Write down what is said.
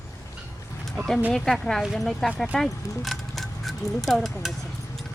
এটা মেয়ে কাঁকড়া, ওই জন্য ওই কাঁকড়াটা ঘিলুটা ওরকম হয়েছে।